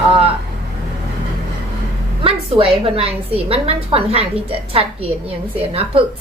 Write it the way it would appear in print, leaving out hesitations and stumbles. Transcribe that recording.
มันสวย เพิ่นว่าจั่งซี้ มันค่อนข้างที่จะชัดเจนอิหยังซี้เนาะ